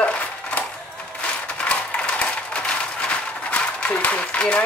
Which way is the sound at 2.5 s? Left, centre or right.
Centre.